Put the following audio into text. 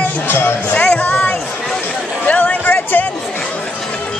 Say hi, Bill and Gretchen.